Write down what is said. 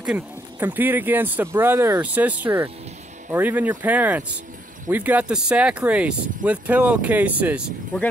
Can compete against a brother or sister or even your parents. We've got the sack race with pillowcases.